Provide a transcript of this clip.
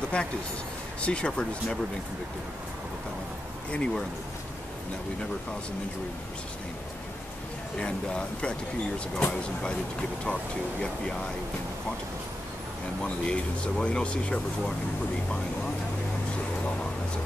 The fact is Sea Shepherd has never been convicted of a felony anywhere in the world, and that we've never caused an injury, we've never sustained an injury. And in fact, a few years ago, I was invited to give a talk to the FBI in Quantico, and one of the agents said, well, you know, Sea Shepherd's walking a pretty fine line when it comes to the law. And I said,